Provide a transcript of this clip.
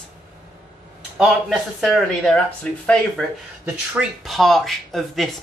aren't necessarily their absolute favourite, the treat part of this